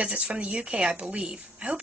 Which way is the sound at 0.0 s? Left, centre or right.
Right.